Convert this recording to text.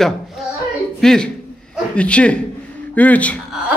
1, 2, 3.